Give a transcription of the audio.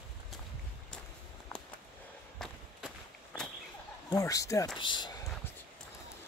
More steps.